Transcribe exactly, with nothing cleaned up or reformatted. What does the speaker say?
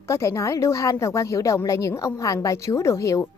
Có thể nói Lưu Han và Quan Hiểu Đồng là những ông hoàng bà chúa đồ hiệu.